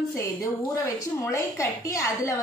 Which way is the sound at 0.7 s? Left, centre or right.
Left.